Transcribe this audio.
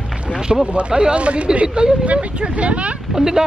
Gusto mo, kuha tayo. Ah, magbibit tayo. Picture tayo, ma? Hindi na.